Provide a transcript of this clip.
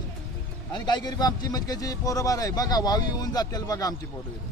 आणि काय गरीब आमची म्हणजे कशी पोरं बार आहे बघा, वावी येऊन जातील बघा आमची पोरं.